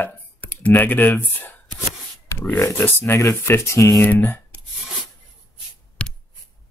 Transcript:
Negative, rewrite this, negative 15.